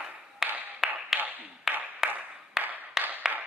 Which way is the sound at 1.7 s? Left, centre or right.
Centre.